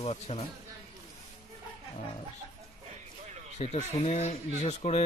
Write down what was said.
পারছে না। আর সেটা শুনে বিশেষ করে।